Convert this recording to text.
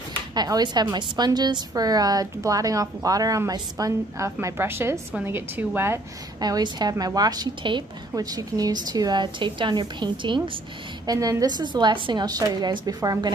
I always have my sponges for blotting off water on my off my brushes when they get too wet. I always have my washi tape, which you can use to tape down your paintings. And then this is the last thing I'll show you guys before I'm going to